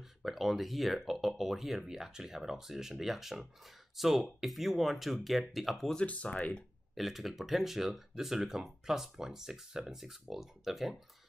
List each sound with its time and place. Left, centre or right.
0.2 s speech: centre
6.0 s speech: left
7.0 s speech: centre